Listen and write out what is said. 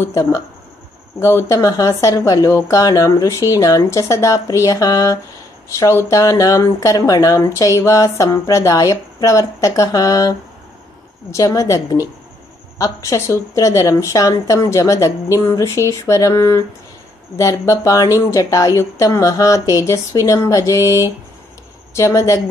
गौतमः सर्वलोकानां ऋषीणां च सदा प्रियः। श्रौतानां कर्मणां चैव सम्प्रदायप्रवर्तकः। जमदग्नि अक्षसूत्रधरं शान्तं जमदग्निं ऋषीश्वरं दर्भपाणिं जटायुक्तं महातेजस्विनं भजे। जमदग्नि।